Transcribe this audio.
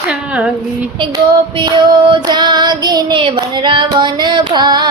જાગી. ગોપીઓ જાગીને વનરાવન.